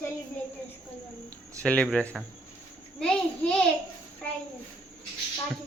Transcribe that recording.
Celebrate કરવાનું. Celebration. નહીં, હે.